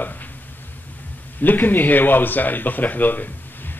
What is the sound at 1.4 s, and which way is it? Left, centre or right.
A man's voice, left.